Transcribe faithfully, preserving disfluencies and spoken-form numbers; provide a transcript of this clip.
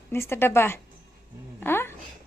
नुसतं डबा. आ?